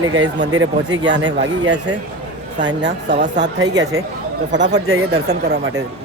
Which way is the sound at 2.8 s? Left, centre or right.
Right.